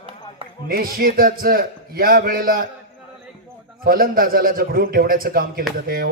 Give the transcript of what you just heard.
निश्चितच या वेळेला फलंदाजाला जखडून ठेवण्याचं काम केलं जाते.